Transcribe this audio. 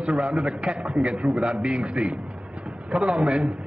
Surrounded, a cat couldn't get through without being seen. Come along, men.